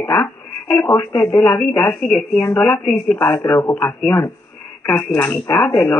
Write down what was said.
El coste de la vida sigue siendo la principal preocupación. Casi la mitad de los